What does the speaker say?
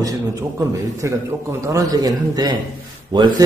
50은 조금 메리트가 조금 떨어지긴 한데 월세.